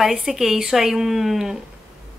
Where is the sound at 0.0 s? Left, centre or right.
Centre.